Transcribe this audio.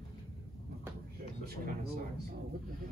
Which kind of sucks.